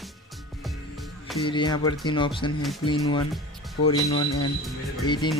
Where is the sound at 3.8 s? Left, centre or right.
Centre.